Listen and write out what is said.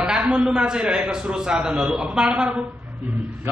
काठमाडौँमा चाहिँ रहेका स्रोत साधनहरू अब बाँडफाँड भयो।